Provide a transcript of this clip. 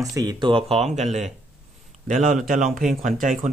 4 ตัวพร้อมกันเลย เดี๋ยวเราจะลองเพลงขวัญใจคน